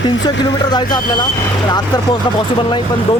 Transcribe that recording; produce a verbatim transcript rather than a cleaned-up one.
तीनशे किलोमीटर जायचं आपल्याला, तर आज तर पोहोचणं पॉसिबल नाही, पण दोन.